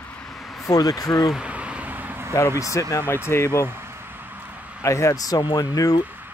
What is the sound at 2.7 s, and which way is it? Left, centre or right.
Speech, left.